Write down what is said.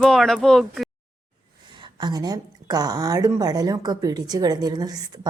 പോണ പോക്ക്. അങ്ങനെ കാടും പടലും ഒക്കെ പിടിച്ച് കിടന്നിരുന്ന.